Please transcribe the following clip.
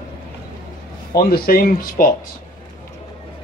On the same spot.